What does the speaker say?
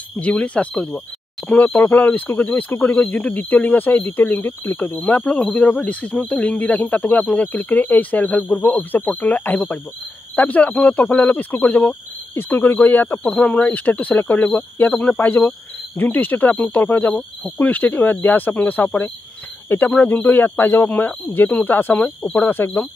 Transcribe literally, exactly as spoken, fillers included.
জি বুলি search কৰি দিব। আপোনালোকে তলফালে অলপ স্ক্ৰল কৰি দিব। স্ক্ৰল কৰি গৈ যোনটো দ্বিতীয় লিংক আছে, এই দ্বিতীয় লিংকটোত ক্লিক কৰি দিব। মই আপোনালোকৰ সুবিধাৰ বাবে ডিছক্ৰিপশ্যনতো লিংক দি ৰাখিম, তাতে গৈ আপোনালোকে ক্লিক কৰি এই চেল্ফ হেল্প গ্ৰুপৰ অফিচৰ পৰ্টেললৈ আহিব পাৰিব। তাৰপিছত আপোনালোকে তলফালে অলপ স্ক্ৰল কৰি যাব। স্ক্ৰল কৰি গৈ ইয়াত প্ৰথমে আপোনাৰ ষ্টেটটো চিলেক্ট কৰি ল'ব। ইয়াত আপোনাৰ পাই যাব যোনটো ষ্টেটৰ, আপোনালোক তলফালে যাব, সকলো ষ্টেট ইয়াত দিয়া আছে, আপোনালোকে চাব পাৰে। এতিয়া আপোনাৰ যোনটো ইয়াত পাই যাব, মই যিহেতু মোৰ আছাম হয়, ওপৰত আছে একদম।